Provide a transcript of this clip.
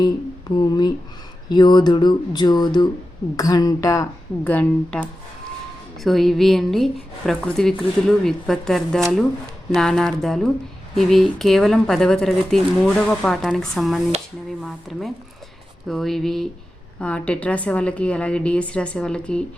భూమి, యోధుడు, జోదు, ఘంట, గంట. సో ఇవి అండి ప్రకృతి వికృతులు, వ్యుత్పత్త్యర్థాలు, నానార్థాలు. ఇవి కేవలం 10వ తరగతి 3వ పాఠానికి సంబంధించినవి మాత్రమే. సో ఇవి టెట్ రాసే వాళ్ళకి, అలాగే డిఎస్సి రాసే వాళ్ళకి.